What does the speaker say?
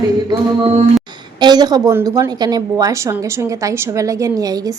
এই দেখো বন্ধুগণ, এখানে বোয়ার সঙ্গে সঙ্গে তাই সবাই লাগিয়ে নিয়ে গেছে।